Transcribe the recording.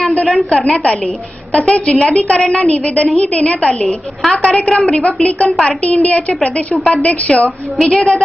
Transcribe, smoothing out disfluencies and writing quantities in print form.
आंदोलन करण्यात आले. तसेच जिल्हाधिकाऱ्यांना निवेदनही देण्यात आले. हा कार्यक्रम रिपब्लिकन पार्टी इंडियाचे प्रदेश उपाध्यक्ष विजयदादा.